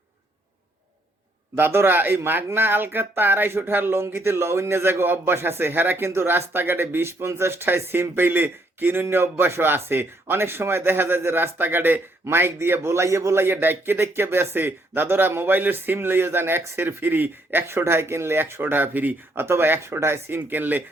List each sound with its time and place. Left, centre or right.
1.5 s a man's voice: right